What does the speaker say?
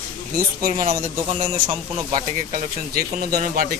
Huge পরিমাণ আমাদের দোকানটা কিন্তু সম্পূর্ণ বাটিকের কালেকশন, যে কোনো ধরনের বাটিক।